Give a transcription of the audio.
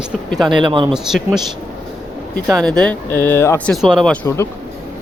Bir tane elemanımız çıkmış. Bir tane de aksesuara başvurduk.